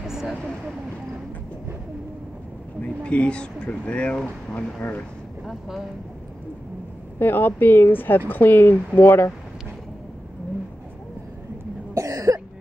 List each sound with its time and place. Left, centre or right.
0.0 s a sound: centre
2.8 s speech: left
5.5 s speech: centre
7.2 s speech: left
11.9 s cough: right